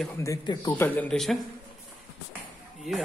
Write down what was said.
हम देखते हैं टोटल जनरेशन। ये।